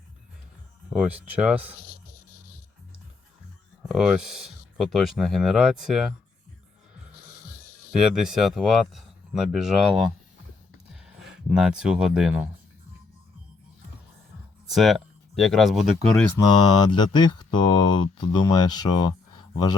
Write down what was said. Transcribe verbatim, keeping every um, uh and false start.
Ось час. Ось поточна генерація. п'ятдесят ватт набіжало на цю годину. Це якраз буде корисно для тих, хто думає, що вважає.